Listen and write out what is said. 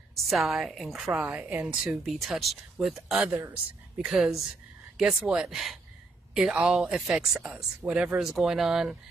sigh and cry and to be touched with others, because guess what? It all affects us. Whatever is going on.